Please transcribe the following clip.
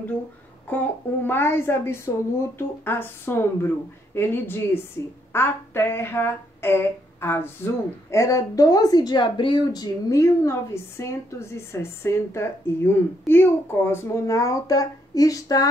Com o mais absoluto assombro, ele disse: a Terra é azul. Era 12 de abril de 1961 e o cosmonauta está